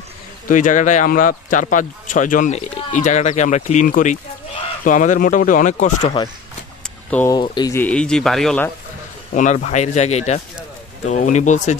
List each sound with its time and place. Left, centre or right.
0.5 s speech: left
7.1 s speech: centre
7.3 s speech: centre
9.3 s speech: left